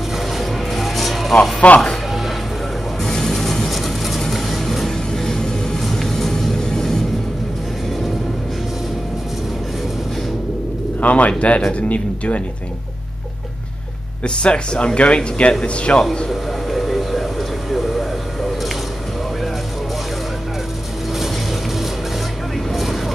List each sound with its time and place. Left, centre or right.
0.4 s music: centre
4.3 s vehicle: centre
11.0 s speech: left
14.2 s speech: centre
16.3 s a sound: centre
22.7 s vehicle: centre